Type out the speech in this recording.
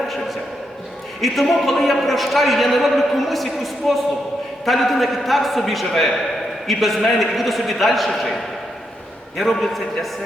Легше взяти. І тому, коли я прощаю, я не роблю комусь якусь послугу. Та людина і так собі живе, і без мене, і буде собі далі жити. Я роблю це для себе.